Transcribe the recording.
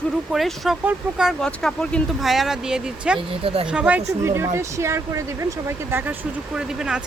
শুরু করে সকল প্রকার গজ কাপড় কিন্তু ভাইয়ারা দিয়ে দিচ্ছে। এই যে এটা দেখেন, কত সবাই একটু ভিডিওটা সুন্দর মাল্টি। শেয়ার করে দিবেন, সবাইকে দেখার সুযোগ করে দিবেন। আজকে।